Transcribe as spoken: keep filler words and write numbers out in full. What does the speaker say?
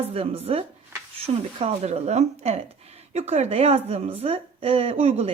Yazdığımızı, şunu bir kaldıralım. Evet. Yukarıda yazdığımızı e, uygulayalım.